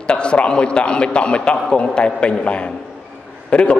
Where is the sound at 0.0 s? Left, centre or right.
Left.